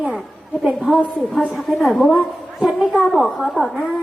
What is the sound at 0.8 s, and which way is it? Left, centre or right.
A woman's voice, centre.